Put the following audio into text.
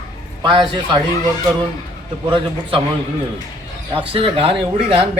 पाय असे साडी वर करून ते पोराचे बूट सांभाळून इथून गेले. अक्षरशः घाण, एवढी घाण.